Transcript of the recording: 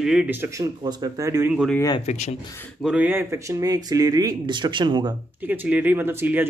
Destruction cause करता है during gonorrhoea infection. Gonorrhoea infection में एक सिलियरी डिस्ट्रक्शन होगा, ठीक है। सिलियरी मतलब सीलिया।